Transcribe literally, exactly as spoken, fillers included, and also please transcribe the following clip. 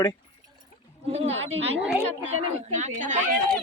ನೋಡಿ.